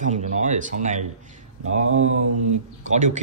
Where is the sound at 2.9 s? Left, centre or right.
Right.